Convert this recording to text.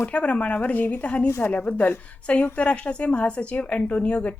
मोठ्या प्रमाणावर जीवितहानी झाल्याबद्दल संयुक्त राष्ट्राचे महासचिव अँटोनियो.